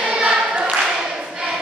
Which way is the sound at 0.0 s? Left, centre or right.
Centre.